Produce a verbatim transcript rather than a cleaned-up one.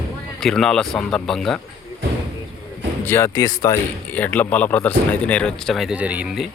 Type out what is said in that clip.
తిరునాళ్ళ సందర్భంగా జాతీయ స్థాయి ఎడ్ల బల ప్రదర్శన అయితే నిర్వహించడం అయితే జరిగింది.